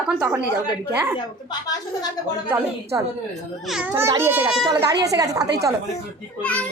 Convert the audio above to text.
তখন নিয়ে যাবো বেবিকে। হ্যাঁ, চলো চলো চলো, গাড়ি এসে গেছে, চলো গাড়ি এসে গেছে, তাড়াতাড়ি চলো।